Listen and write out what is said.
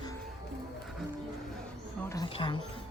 โอ้ทาง